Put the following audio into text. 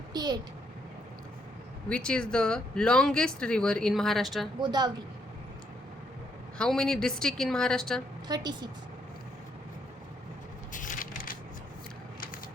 58. Which is the longest river in Maharashtra? Godavari. How many district in Maharashtra? 36.